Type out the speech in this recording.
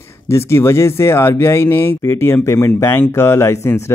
जिसकी वजह से आरबीआई ने Paytm payment bank का लाइसेंस।